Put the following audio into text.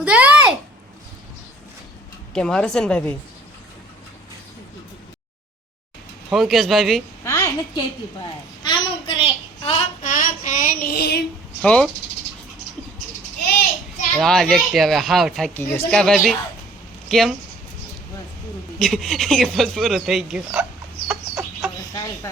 ઉદય. કેમ હારું છે ને ભાભી? હું કેસ ભાભી? કાંઈ નથી કહેતી ભાઈ. આમ કરે આમ આમ એમ એમ. હું એ. આ વ્યક્તિ હવે હાવ થાકી ગયો છે. કા ભાભી, કેમ? બસ પૂરું થઈ કે બસ પૂરું થઈ ગયું. ગયું. કાલ.